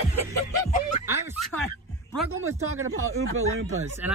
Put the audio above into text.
I was trying. Brooklyn was talking about Oompa Loompas, and